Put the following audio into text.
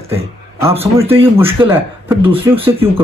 आप समझते हो ये मुश्किल है, फिर दूसरे से क्यों?